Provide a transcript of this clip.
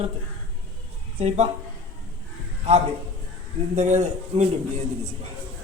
சரிப்பா. அப்படி இந்த மீண்டும் இப்படி எழுந்திரிச்சுப்பா.